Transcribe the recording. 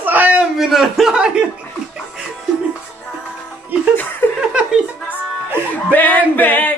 I am winner. Yes. Bang bang.